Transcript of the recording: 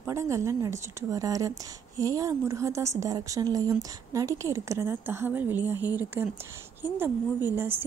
படங்களில் நடிச்சிட்டு வராரு. ஏஆர் முருகதாஸ் டைரக்ஷன்லையும் நடிக்க இருக்கிறதா தகவல் வெளியாகி இருக்கு. இந்த மூவியில்.